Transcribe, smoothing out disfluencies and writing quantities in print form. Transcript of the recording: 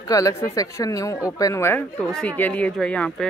का अलग से section new open हुआ है, तो उसी के लिए जो है यहाँ पे।